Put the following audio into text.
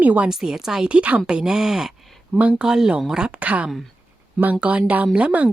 มีวันเสียใจที่ทำไปแน่ มังกรหลงรับคำ มังกรดำและมัง